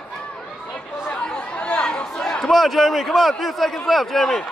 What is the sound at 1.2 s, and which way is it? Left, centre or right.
Chatter, left.